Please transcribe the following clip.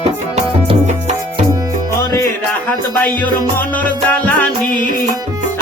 ওরে রাহাত ভাইয়র মনর জ্বালানি।